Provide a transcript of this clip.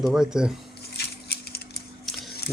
Давайте.